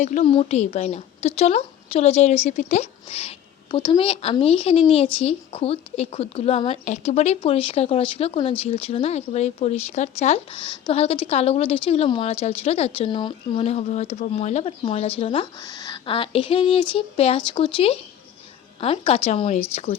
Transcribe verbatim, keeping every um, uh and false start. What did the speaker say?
এগুলো মোটেই পাই না। তো চলো চলে যাই রেসিপিতে। প্রথমে আমি এখানে নিয়েছি খুদ। এই খুদগুলো আমার একেবারেই পরিষ্কার করা ছিল, কোনো ঝিল ছিল না, একেবারেই পরিষ্কার চাল। তো হালকা যে কালোগুলো দেখছি এগুলো মরা চাল ছিল, তার জন্য মনে হবে হয়তো বা ময়লা, বাট ময়লা ছিল না। আর এখানে নিয়েছি পেঁয়াজ কুচি আর কাঁচামরিচ কুচি।